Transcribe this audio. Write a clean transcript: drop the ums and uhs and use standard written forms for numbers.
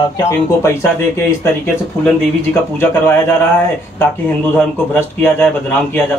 क्या इनको पैसा दे के इस तरीके से फूलन देवी जी का पूजा करवाया जा रहा है ताकि हिंदू धर्म को भ्रष्ट किया जाए, बदनाम किया जा?